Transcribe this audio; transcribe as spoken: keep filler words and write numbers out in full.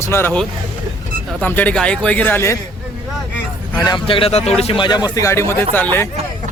पोचणार आहोत. आता आमच्याकडे गायक वगैरे आले आहेत आणि आमच्याकडे आता थोडीशी मजा मस्ती गाडीमध्ये चालले.